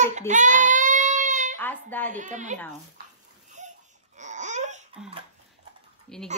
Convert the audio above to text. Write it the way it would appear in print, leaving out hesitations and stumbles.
Pick this up. Ask Daddy, come on now. You need.